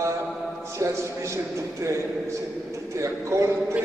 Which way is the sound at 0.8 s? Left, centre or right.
Right.